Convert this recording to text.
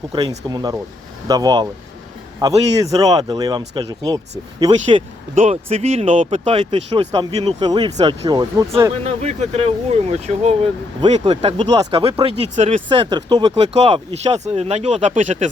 Українському народу давали. А ви її зрадили, я вам скажу, хлопці. І ви ще до цивільного питаєте щось там, він ухилився від чогось. Ну це Ми на виклик реагуємо, чого ви. Виклик. Так, будь ласка, ви пройдіть в сервіс-центр, хто викликав, і зараз на нього напишете.